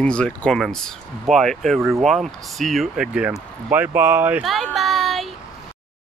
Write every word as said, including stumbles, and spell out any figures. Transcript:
In the comments. Bye everyone, see you again. Bye bye. Bye bye.